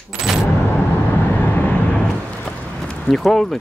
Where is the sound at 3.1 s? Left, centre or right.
Centre.